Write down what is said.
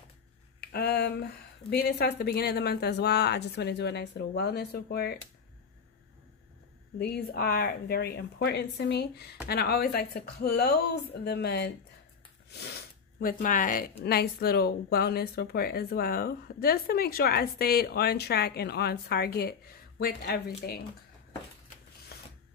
Being it starts the beginning of the month as well, I just want to do a nice little wellness report. These are very important to me, and I always like to close the month with my nice little wellness report as well, just to make sure I stayed on track and on target with everything.